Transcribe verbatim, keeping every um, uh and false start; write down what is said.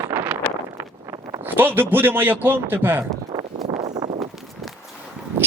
Хто буде маяком тепер?